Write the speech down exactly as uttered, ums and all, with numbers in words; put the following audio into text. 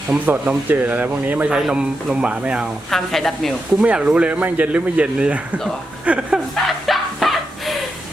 นมสดนมจืดอะไรพวกนี้ไม่ใช้นมนมหวานไม่เอา ห้ามใช้ดัตมิล กูไม่อยากรู้เลยว่าแม่งเย็นหรือไม่เย็นเนี่ย เหรอ